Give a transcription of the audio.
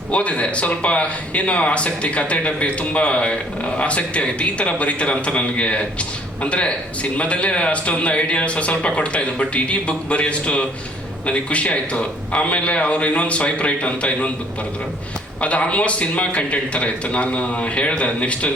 ಓದಿದೆ ಸ್ವಲ್ಪ, ಏನೋ ಆಸಕ್ತಿ, ಕತೆ ಡಬ್ಬಿ ತುಂಬ ಆಸಕ್ತಿ ಆಯಿತು. ಈ ಥರ ಬರೀತಾರೆ ಅಂತ ನನಗೆ, ಅಂದರೆ ಸಿನಿಮಾದಲ್ಲೇ ಅಷ್ಟೊಂದು ಐಡಿಯಾ ಸ್ವಲ್ಪ ಕೊಡ್ತಾ ಇದ್ರು, ಬಟ್ ಇಡೀ ಬುಕ್ ಬರೆಯೋಷ್ಟು ನನಗೆ ಖುಷಿ ಆಯಿತು. ಆಮೇಲೆ ಅವರು ಇನ್ನೊಂದು ಸ್ವೈಪ್ ರೈಟ್ ಅಂತ ಇನ್ನೊಂದು ಬುಕ್ ಬರೆದ್ರು. ಅದು almost cinema content ಥರ ಇತ್ತು. ನಾನು ಹೇಳ್ದೆ ನೆಕ್ಸ್ಟ್.